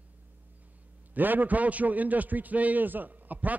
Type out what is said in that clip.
The agricultural industry today is approximately